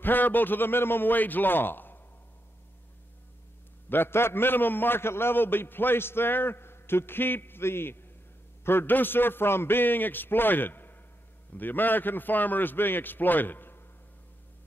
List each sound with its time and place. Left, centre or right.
0.0 s a man's voice: left
3.9 s a man's voice: left